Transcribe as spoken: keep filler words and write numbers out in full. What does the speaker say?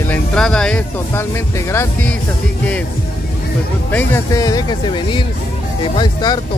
La entrada es totalmente gratis, así que pues véngase, déjese venir, eh, va a estar